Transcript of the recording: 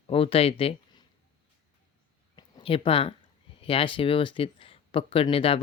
ओवता येते. हे पहा, हे असे व्यवस्थित पकडणे दाबून.